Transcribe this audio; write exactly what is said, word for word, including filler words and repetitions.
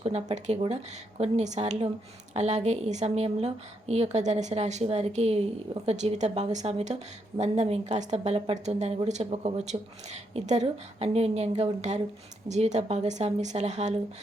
కున్నప్పటికీ కూడా కొన్నిసార్లు అలాగే ఈ సమయంలో ఈ యొక్క ధనుసు రాశి వారికి ఒక జీవిత భాగస్వామితో బంధం ఇంకాస్త బలపడుతుందని కూడా చెప్పుకోవచ్చు. ఇద్దరు అన్యోన్యంగా ఉంటారు. జీవిత భాగస్వామి సలహాలు.